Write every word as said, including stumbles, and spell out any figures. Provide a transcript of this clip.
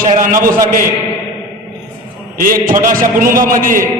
शाहीर अण्णाभाऊ साठे एक छोट्याशा कुटुंबामध्ये.